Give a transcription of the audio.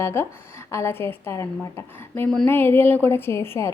అలా చేస్తారనమాట. మేమున్న ఏరియాలో కూడా చేశారు.